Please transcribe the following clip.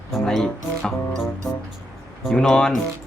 ทำอะไรอีก เอา หิวนอน